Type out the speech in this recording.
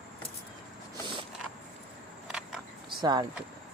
Salt.